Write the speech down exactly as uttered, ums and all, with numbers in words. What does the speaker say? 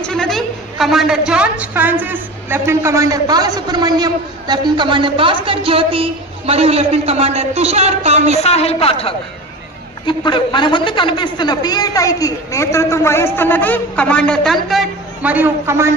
చిన్నది Commander George Francis, Lieutenant Commander Balasubrahmanyam, Lieutenant Commander Bhaskar Jyothi మరియు lieutenant commander Tushar కామి. సాహిల్ పాఠక్. ఇప్పుడు మన ముందు కనిపిస్తున్న పిఏటైకి నేతృత్వం వహిస్తున్నది కమాండర్ ధన్కర్ మరియు కమాండర్.